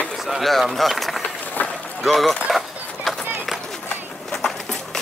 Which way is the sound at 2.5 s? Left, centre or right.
Centre.